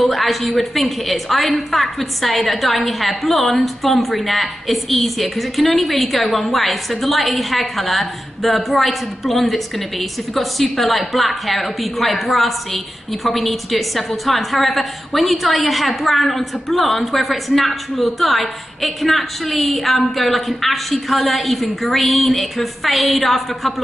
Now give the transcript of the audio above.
As you would think it is. I in fact would say that dyeing your hair blonde from brunette is easier because it can only really go one way. So the lighter your hair colour, the brighter the blonde it's going to be. So if you've got super like black hair, it'll be quite brassy and you probably need to do it several times. However, when you dye your hair brown onto blonde, whether it's natural or dyed, it can actually go like an ashy colour, even green. It can fade after a couple